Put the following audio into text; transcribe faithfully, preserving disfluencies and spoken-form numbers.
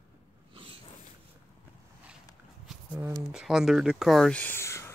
And under the cars.